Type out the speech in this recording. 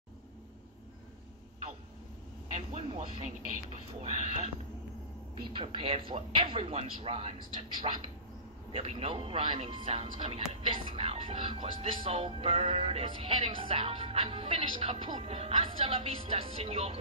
Oh, and one more thing, Egg, before I hop. Be prepared for everyone's rhymes to drop. There'll be no rhyming sounds coming out of this mouth, 'cause this old bird is heading south. I'm finished kaput. Hasta la vista, senor.